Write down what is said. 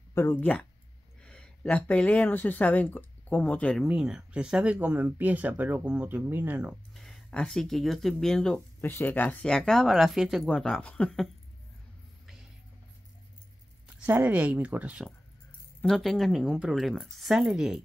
Pero ya. Las peleas no se saben cómo termina. Se sabe cómo empieza, pero cómo termina no. Así que yo estoy viendo que se acaba la fiesta en Guatao. Sale de ahí, mi corazón. No tengas ningún problema. Sale de ahí.